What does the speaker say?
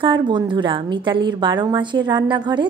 নমস্কার বন্ধুরা, মিতালির 12 মাসের রান্নাঘরে।